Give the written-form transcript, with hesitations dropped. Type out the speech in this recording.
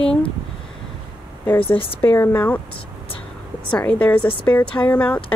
There's a spare mount, sorry, there is a spare tire mount.